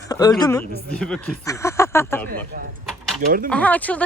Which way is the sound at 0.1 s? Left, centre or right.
Centre.